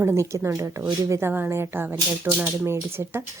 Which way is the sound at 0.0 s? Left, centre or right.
Right.